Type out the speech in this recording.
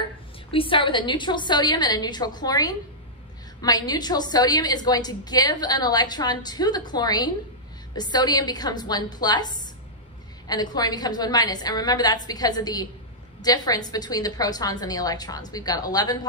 We start with a neutral sodium and a neutral chlorine. My neutral sodium is going to give an electron to the chlorine. The sodium becomes 1 plus, and the chlorine becomes 1 minus. And remember, that's because of the difference between the protons and the electrons. We've got 11